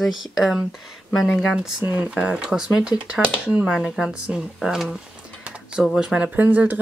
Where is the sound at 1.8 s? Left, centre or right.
Right.